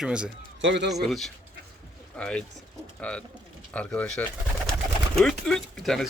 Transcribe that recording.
Kümesi. Tabii. Kılıç. Evet. Evet. Arkadaşlar. Evet. Bir tane.